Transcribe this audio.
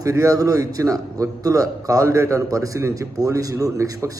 ఫిర్యాదులో ఇచ్చిన వ్యక్తుల కాల్ డేటాను పరిశీలించి పోలీసులు నిష్పక్ష.